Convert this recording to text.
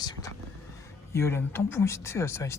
있습니다. 2열에는 통풍 시트, 열선 시트.